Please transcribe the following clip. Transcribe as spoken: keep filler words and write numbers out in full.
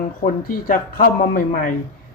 คนที่จะเข้ามาใหม่